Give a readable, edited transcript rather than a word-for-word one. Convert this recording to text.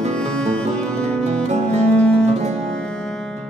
(no speech)